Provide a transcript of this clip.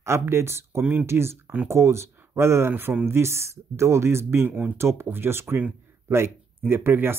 updates, communities, and calls, rather than from this, all this being on top of your screen like in the previous.